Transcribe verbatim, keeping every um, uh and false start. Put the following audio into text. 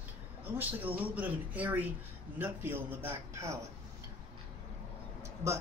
Almost like a little bit of an airy nut feel in the back palate. But